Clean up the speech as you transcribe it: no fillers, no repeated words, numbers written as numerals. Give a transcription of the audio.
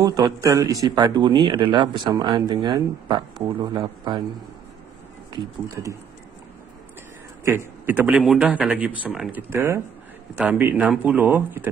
Total isi padu ni adalah bersamaan dengan 48,000 tadi. Okey, kita boleh mudahkan lagi persamaan kita. Kita ambil 60, kita